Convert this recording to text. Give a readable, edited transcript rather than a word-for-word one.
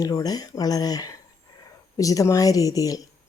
വളരെ ഉചിതമായ രീതിയിൽ.